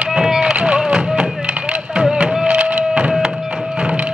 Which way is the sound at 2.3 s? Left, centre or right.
Centre.